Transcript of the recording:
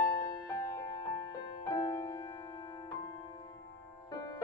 (no speech)